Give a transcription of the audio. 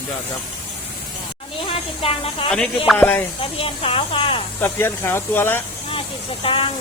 ยอดครับ อันนี้50 ตังค์นะคะ อันนี้คือปลาอะไร ตะเพียนขาวค่ะ ตะเพียนขาวตัวละ 50 สตางค์